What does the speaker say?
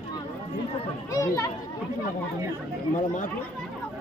మళ్ళీ మాకు.